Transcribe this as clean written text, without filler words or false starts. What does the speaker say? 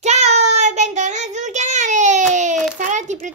Ciao e bentornati sul canale! Sarà.